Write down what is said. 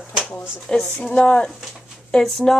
Purple is the It's not.